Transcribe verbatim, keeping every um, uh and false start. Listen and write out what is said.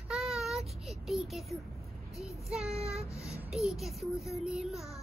Picasso, Picasso, Picasso.